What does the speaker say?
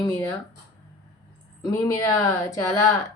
మీ మీద చాలా.